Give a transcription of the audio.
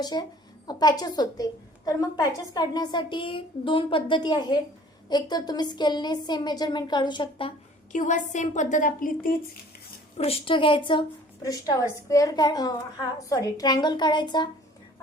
असे पॅचेस होते. तर मग पॅचेस काढण्यासाठी दोन पद्धती आहेत. एक तर तुम्ही स्केलने सेम मेजरमेंट काढू शकता किंवा सेम पद्धत आपली तीच, पृष्ठ घ्यायचं, पृष्ठावर स्क्वेअर हा सॉरी ट्रँगल काढायचा.